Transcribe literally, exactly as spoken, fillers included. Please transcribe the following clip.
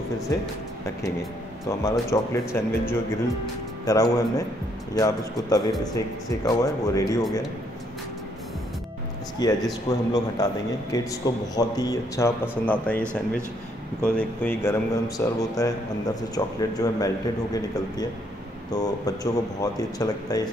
फिर से रखेंगे। तो हमारा चॉकलेट सैंडविच जो ग्रिल करा हुआ है हमने, या आप इसको तवे पे सेक सेका हुआ है, वो रेडी हो गया है। इसकी एजेस को हम लोग हटा देंगे। किड्स को बहुत ही अच्छा पसंद आता है ये सैंडविच, because एक तो ये गरम गरम सर्व होता है, अंदर से चॉकलेट जो है मेल्टेड होकर निकलती है, तो बच्चों को बहुत ही अच्छा लगता है।